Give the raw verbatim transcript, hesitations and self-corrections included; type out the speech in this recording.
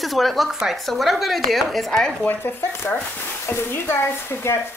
This is what it looks like. So what I'm gonna do is I'm going to fix her, and then you guys could get